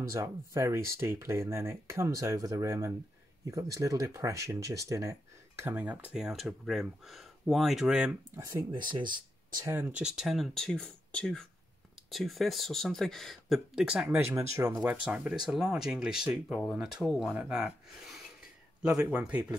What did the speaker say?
Comes up very steeply and then it comes over the rim, and you've got this little depression just in it coming up to the outer rim. Wide rim, I think this is 10, just 10 and 2 fifths or something. The exact measurements are on the website, but it's a large English soup bowl and a tall one at that. Love it when people